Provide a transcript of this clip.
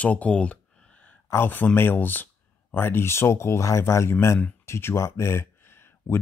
So-called alpha males, right? These so-called high-value men teach you out there with